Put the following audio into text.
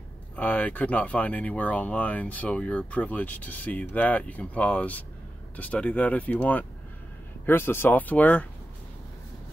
I could not find anywhere online, so you're privileged to see that. You can pause to study that if you want. Here's the software.